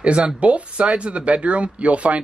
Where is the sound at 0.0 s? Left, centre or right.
Right.